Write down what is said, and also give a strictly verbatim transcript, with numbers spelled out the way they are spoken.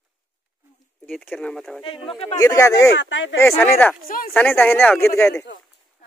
गीत करना बतावा, गीत गा दे। ए सनीदा सनीदा हेने आओ, गीत गा दे।